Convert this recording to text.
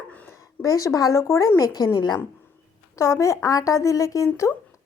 বেশ ভালো করে মেখে নিলাম। তবে আটা দিলে কিন্তু